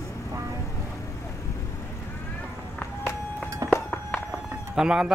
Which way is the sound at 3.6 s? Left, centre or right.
Right.